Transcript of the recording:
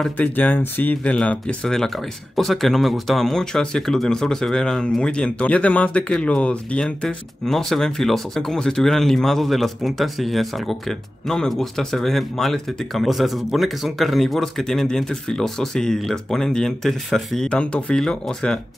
Parte ya en sí de la pieza de la cabeza, cosa que no me gustaba mucho, hacía que los dinosaurios se vieran muy dientones y además de que los dientes no se ven filosos, son como si estuvieran limados de las puntas y es algo que no me gusta, se ve mal estéticamente. O sea, se supone que son carnívoros que tienen dientes filosos y les ponen dientes así, tanto filo, o sea,